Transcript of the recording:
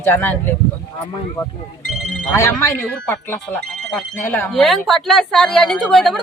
జనాన్ని లేపుకొని ఆ అమ్మాయిని ఎవరు కొట్టలే అసలు, కొట్టనేలే. ఏం కొట్టలేదు సార్. ఏడు నుంచి పోయేటప్పుడు.